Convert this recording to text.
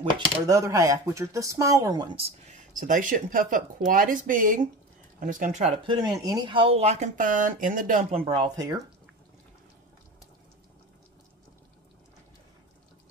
Which are the other half, which are the smaller ones. So they shouldn't puff up quite as big. I'm just going to try to put them in any hole I can find in the dumpling broth here.